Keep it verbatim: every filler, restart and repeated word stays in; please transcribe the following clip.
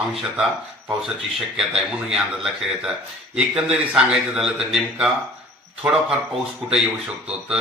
अंशतः पावसाची शक्यता आहे, म्हणून हे अंदाज लक्षात घ्यायचा. एकंदरीत सांगायचं झालं तर नेमका थोडाफार पाऊस कुठे येऊ शकतो तर.